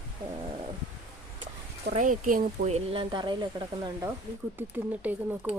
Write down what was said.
കുറേയൊക്കെ അങ്ങ് പോയി, എല്ലാം തറയിലൊക്കെ കിടക്കുന്നുണ്ടോ. ഈ കുത്തി തിന്നിട്ടേക്ക് നോക്ക്.